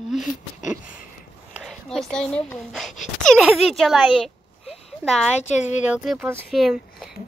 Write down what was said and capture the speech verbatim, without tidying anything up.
Ăsta e nebun. Cine zice la ei? Da, acest videoclip o să fie.